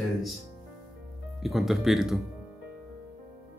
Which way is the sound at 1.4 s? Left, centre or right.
Centre.